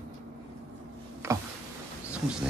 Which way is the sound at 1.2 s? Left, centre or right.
Centre.